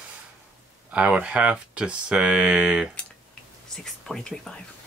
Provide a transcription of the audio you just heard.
I would have to say 6.35.